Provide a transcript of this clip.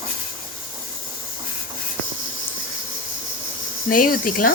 நெய் ஊற்றிக்கலாம்.